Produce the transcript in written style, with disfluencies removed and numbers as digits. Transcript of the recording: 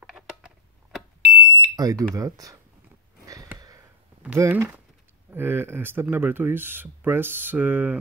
I do that. Then step number two is press